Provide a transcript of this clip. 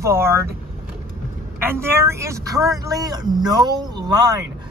Boulevard, and there is currently no line.